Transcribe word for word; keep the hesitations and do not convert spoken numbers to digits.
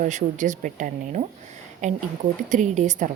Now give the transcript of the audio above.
Shoot చేసి పెట్టాను నేను. అండ్ ఇంకోటి త్రీ డేస్ తర్వాత.